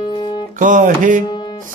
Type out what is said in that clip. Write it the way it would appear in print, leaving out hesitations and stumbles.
काहे।